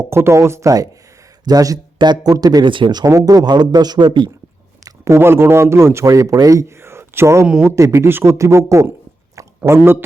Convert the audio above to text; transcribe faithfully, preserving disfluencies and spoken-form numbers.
অক্ষত অবস্থায় ঝাঁসি ত্যাগ করতে পেরেছেন। সমগ্র ভারতবর্ষব্যাপী প্রবল গণ আন্দোলন ছড়িয়ে পড়ে। এই চরম মুহূর্তে ব্রিটিশ কর্তৃপক্ষ অন্যত্র।